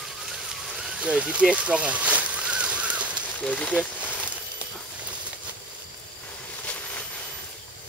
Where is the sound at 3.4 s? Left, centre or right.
Left.